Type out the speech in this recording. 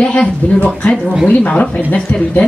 عهد بن الوقاد وهو اللي معروف عندنا في تارودانت.